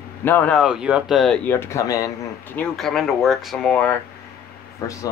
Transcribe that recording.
No, you have to come in. Can you come into work some more? For some.